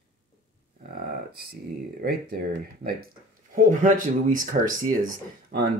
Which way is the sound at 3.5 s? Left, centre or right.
Right.